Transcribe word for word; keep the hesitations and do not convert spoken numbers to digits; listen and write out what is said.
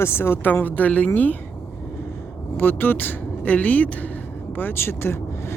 Ось отам вдалині, бо тут лід, бачите.